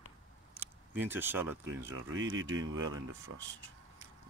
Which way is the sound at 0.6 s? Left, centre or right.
Centre.